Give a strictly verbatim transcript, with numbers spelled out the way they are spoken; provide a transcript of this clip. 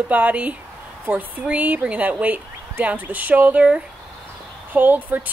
The body for three, bringing that weight down to the shoulder. Hold for